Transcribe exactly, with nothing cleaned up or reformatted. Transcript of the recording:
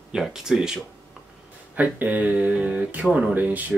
いや、きついでしょ。はい、えー、今日の練習。